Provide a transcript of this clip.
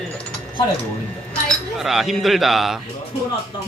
팔에 올린다. 알아, 힘들다. 돌았다.